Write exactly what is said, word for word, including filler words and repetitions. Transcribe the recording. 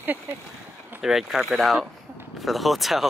The red carpet out for the hotel.